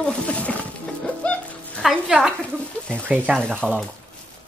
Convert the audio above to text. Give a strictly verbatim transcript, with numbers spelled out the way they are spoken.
憨卷儿。得亏嫁了个好老公。